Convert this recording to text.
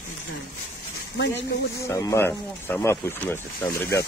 Сама пусть носит. Там ребята.